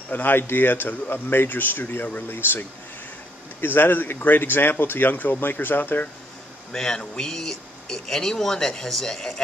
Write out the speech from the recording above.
An idea to a major studio releasing. Is that a great example to young filmmakers out there? Man, anyone that has